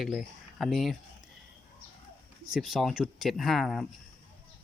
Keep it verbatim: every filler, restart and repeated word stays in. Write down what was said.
เลย อันนี้ สิบสองจุดเจ็ดห้า นะครับ